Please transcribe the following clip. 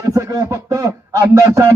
हे सगळं फक्त आमदार श्याम.